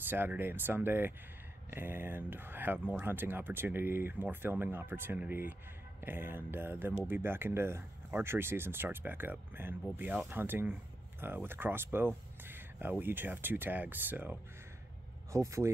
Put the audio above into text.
Saturday and Sunday and have more hunting opportunity, more filming opportunity, and then we'll be back into archery season starts back up, and we'll be out hunting with a crossbow. We each have 2 tags, so hopefully.